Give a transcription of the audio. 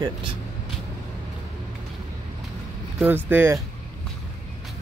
It goes there.